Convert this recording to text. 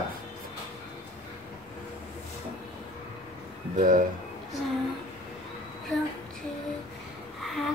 The. The.